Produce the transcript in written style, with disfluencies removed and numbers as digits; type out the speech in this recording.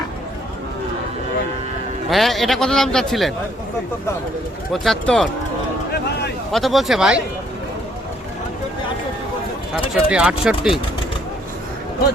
ভাইয়া, এটা কত দাম চাচ্ছিলেন? 75। কত বলছে ভাই? 67, 68।